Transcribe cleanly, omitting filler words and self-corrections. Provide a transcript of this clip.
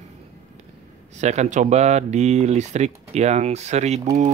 Saya akan coba di listrik yang 1000.